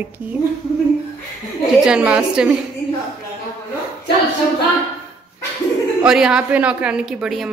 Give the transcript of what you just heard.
की जो जन्माष्टमी। और यहाँ पे नौकरानी की बड़ी।